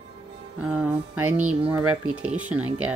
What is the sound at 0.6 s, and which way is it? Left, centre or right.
Music, centre.